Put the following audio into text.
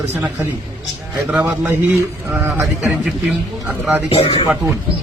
मार्गदर्शनाखाली हैदराबादलाही अधिकाऱ्यांची टीम 18 अधिकाऱ्यांची पाठवून.